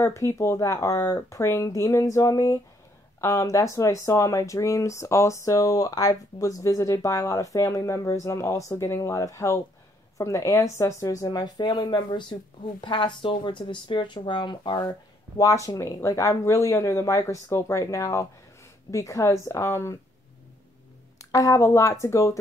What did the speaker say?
Are people that are praying demons on me. That's what I saw in my dreams. Also, I was visited by a lot of family members, and I'm also getting a lot of help from the ancestors, and my family members who passed over to the spiritual realm are watching me. Like, I'm really under the microscope right now because I have a lot to go through.